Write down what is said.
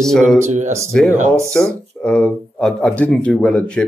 So thereafter, I didn't do well at